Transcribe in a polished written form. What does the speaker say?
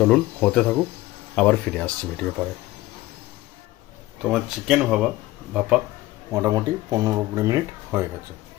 চলুন হতে থাকুক, আবার ফিরে আসছি ভিডিও পরে। তোমার চিকেন ভাপা মোটামুটি 15-20 মিনিট হয়ে গেছে।